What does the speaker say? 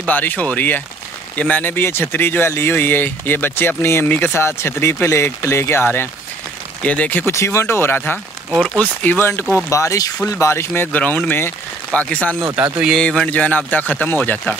बारिश हो रही है, ये मैंने भी ये छतरी जो है ली हुई है, ये बच्चे अपनी अम्मी के साथ छतरी पे लेके आ रहे हैं। ये देखिए कुछ इवेंट हो रहा था और उस इवेंट को बारिश, फुल बारिश में ग्राउंड में पाकिस्तान में होता तो ये इवेंट जो है ना अब तक ख़त्म हो जाता।